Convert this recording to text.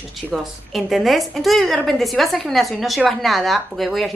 Chicos. ¿Entendés? Entonces de repente si vas al gimnasio y no llevas nada, porque voy al